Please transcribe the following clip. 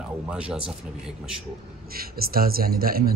أو ما جازفنا بهيك مشروع. أستاذ، يعني دائما.